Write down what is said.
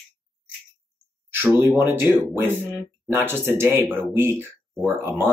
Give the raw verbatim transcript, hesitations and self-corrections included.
truly wanna do with Mm-hmm. not just a day, but a week or a month.